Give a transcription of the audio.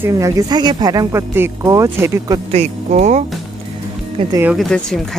지금 여기 사계 바람꽃도 있고 제비꽃도 있고, 근데 여기도 지금.